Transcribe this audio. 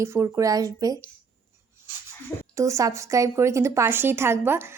4 করে আসবে। তো সাবস্ক্রাইব করে কিন্তু পাশেই থাকবা।